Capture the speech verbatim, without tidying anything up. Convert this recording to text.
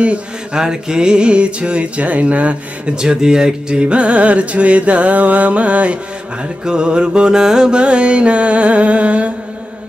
আর কিছুই চাই না, যদি একটিবার ছুঁয়ে দাও আমায় আর করবো না বাইনা।